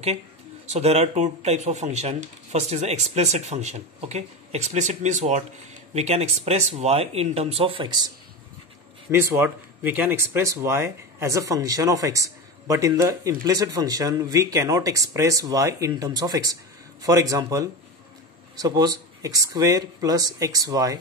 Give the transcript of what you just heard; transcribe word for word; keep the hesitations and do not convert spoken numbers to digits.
Okay, so there are two types of function. First is the explicit function. Okay, explicit means what? We can express y in terms of x. Means what? We can express y as a function of x. But in the implicit function, we cannot express y in terms of x. For example, suppose x square plus xy.